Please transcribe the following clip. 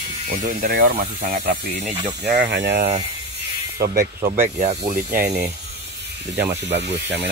Untuk interior masih sangat rapi. Ini joknya hanya sobek-sobek ya, kulitnya ini. Kulitnya masih bagus.